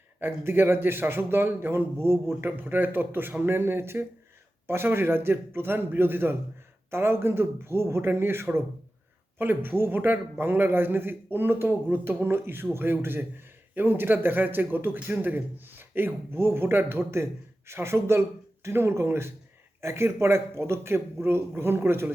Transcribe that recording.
একদিকে রাজ্যের শাসক দল যেমন ভুয়ো ভোটারের তথ্য সামনে এনেছে, পাশাপাশি রাজ্যের প্রধান বিরোধী দল তারাও কিন্তু ভুয়ো ভোটার নিয়ে সরব। ফলে ভুয়ো ভোটার বাংলার রাজনীতির অন্যতম গুরুত্বপূর্ণ ইস্যু হয়ে উঠেছে এবং যেটা দেখা যাচ্ছে গত কিছুদিন থেকে এই ভুয়ো ভোটার ধরতে শাসক দল তৃণমূল কংগ্রেস একের পর এক পদক্ষেপ গ্রহণ করে চলেছে।